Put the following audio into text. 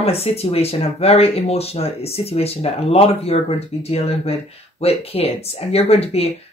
A situation, a very emotional situation that a lot of you are going to be dealing with kids, and you're going to be